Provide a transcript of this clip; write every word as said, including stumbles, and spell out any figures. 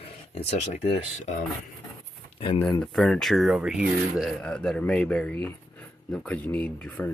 and such like this. Um, and then the furniture over here that, uh, that are Mayberry, because you need your furniture.